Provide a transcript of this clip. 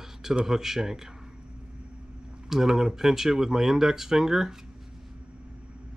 To the hook shank. And then I'm going to pinch it with my index finger.